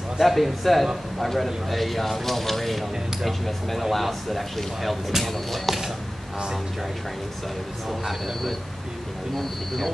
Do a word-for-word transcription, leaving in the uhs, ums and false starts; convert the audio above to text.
That being said, I read a, a uh, Royal Marine on H M S Menelaus that actually impaled his hand on the bayonet um, during training, so it still happened, but you know, you have to be careful.